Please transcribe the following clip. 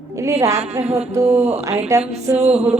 ಇಲ್ಲಿ ರಾತ್ರಿ ಹೊತ್ತು ಐಟಮ್ಸು.